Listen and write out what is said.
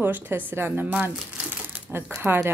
Ոչ թե սրա նման քար։